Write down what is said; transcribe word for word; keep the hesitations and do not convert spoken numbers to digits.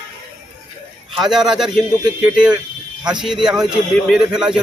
হাজার হাজার হিন্দুকে কেটে ভাসিয়ে দেওয়া হয়েছে, মেরে ফেলা হয়েছে।